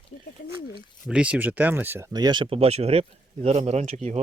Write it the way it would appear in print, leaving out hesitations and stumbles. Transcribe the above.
В лісі вже темнося, але я ще побачив гриб, і зараз Мирончик його.